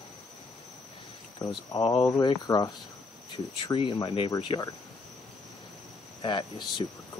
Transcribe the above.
Goes all the way across to the tree in my neighbor's yard. That is super cool.